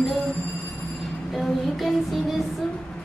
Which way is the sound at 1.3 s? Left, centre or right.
Centre.